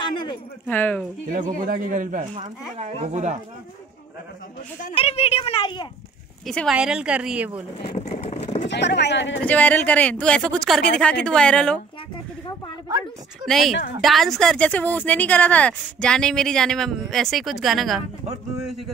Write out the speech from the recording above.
हाँ। गोपुदा की गरीब है गोपुदा। मेरी वीडियो बना रही है, इसे वायरल कर रही है। बोलो तुझे वायरल करें, तू ऐसा कुछ करके दिखा कि तू वायरल हो। क्या करके दिखाऊं? नहीं, डांस कर, जैसे वो उसने नहीं करा था जाने मेरी जाने में, ऐसे ही कुछ गाना गा। और तू।